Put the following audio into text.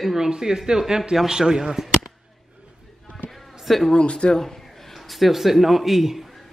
Room, see, it's still empty. I'm gonna show y'all. Sitting room still sitting on E.